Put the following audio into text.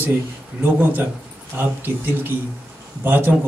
से लोगों तक आपके दिल की बातों को।